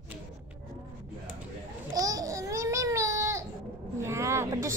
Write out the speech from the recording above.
Ini Mimi. Ya, pedes.